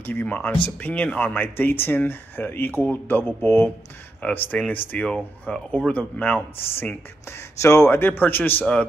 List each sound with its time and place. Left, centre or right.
0.0 s a man's voice: left
5.0 s speech: centre
7.2 s a man's voice: left